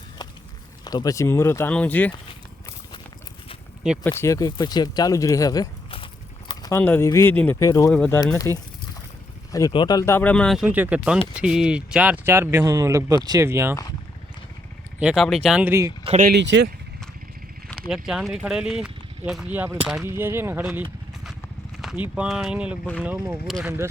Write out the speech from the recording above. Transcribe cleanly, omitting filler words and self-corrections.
તો પછી મુહૂર્ત આનું છે, એક પછી એક, એક પછી એક ચાલુ જ રહે. હવે 15 દી 20 દીનો ફેર હોય, વધારે નથી. હજી ટોટલ તો આપણે હમણાં શું છે કે 3થી 4, 4 ભેહુંનું લગભગ છે વ્યાં. એક આપણી ચાંદરી ખડેલી છે, એક ચાંદરી ખડેલી, એક જે આપણી ભાગી ગયા છે ને ખડેલી, એ પણ એને લગભગ નવમો પૂરો થઈને 10.